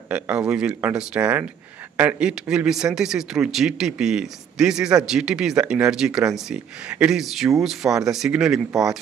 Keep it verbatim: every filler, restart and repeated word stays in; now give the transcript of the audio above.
Uh, we will understand, and it will be synthesized through G T P. This is a G T P is the energy currency. It is used for the signaling path.